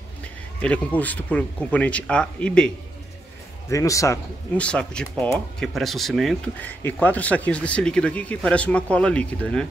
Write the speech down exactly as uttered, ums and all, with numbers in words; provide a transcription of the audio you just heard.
Ele é composto por componente A e B. Vem no saco um saco de pó, que parece um cimento, e quatro saquinhos desse líquido aqui, que parece uma cola líquida, né?